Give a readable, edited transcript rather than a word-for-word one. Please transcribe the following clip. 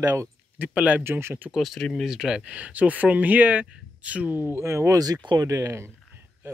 That Deeper Life Junction took us 3 minutes drive. So from here to what is it called?